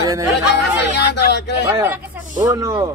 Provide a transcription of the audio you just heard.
Viene. Vaya, uno.